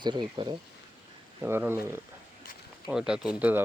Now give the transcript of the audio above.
ওই পারে। এবার উনি ওইটা তুলতে যাবে।